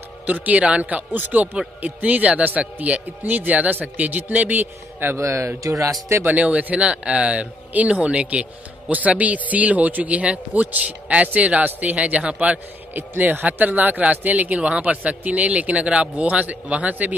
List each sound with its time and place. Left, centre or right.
0.3 s a man's voice: right
5.1 s speech: right
5.6 s speech: right
6.2 s speech: right
12.9 s speech: right